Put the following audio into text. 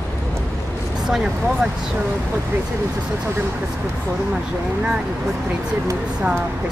Sonja Kovač, potpredsjednica Socijaldemokratskog foruma žena i potpredsjednica.